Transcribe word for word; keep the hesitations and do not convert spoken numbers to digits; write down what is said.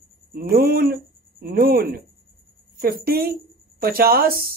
नून नून। Fifty पचास।